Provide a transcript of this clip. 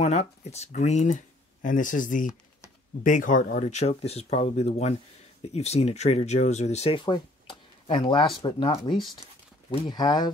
One up, it's green, and this is the Bigheart artichoke. This is probably the one that you've seen at Trader Joe's or the Safeway. And last but not least, we have